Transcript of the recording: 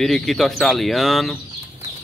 Periquito australiano.